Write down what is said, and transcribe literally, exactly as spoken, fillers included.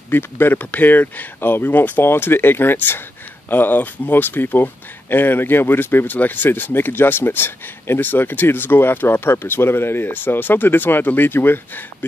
Be better prepared. Uh, we won't fall into the ignorance uh, of most people. And again, we'll just be able to, like I said, just make adjustments and just uh, continue to just go after our purpose, whatever that is. So something this one I have to leave you with.